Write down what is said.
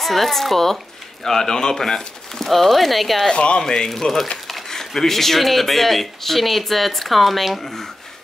So that's cool. Don't open it. Oh, and I got... Calming, look. Maybe you should give it to the baby. She needs it. It's calming.